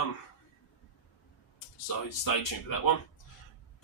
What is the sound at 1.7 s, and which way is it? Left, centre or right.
Speech, left.